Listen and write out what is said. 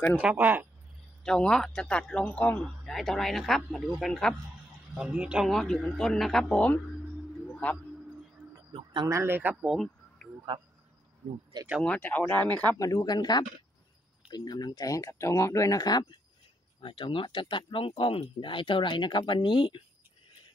กันครับว่า เจ้าเงาะจะตัดลองกล้องได้เท่าไหร่นะครับ มาดูกันครับ ตอนนี้เจ้าเงาะอยู่บนต้นนะครับ ผม ดูครับ ดกทั้งนั้นเลยครับ ผมดูครับ แต่เจ้าเงาะจะเอาได้ไหมครับ มาดูกันครับ เป็นกำลังใจให้กับเจ้าเงาะด้วยนะครับ ว่าเจ้าเงาะจะตัดลองกล้องได้เท่าไหร่นะครับ วันนี้